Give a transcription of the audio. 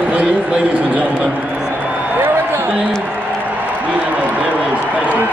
Please, ladies and gentlemen. Here we go. Today, we have a very special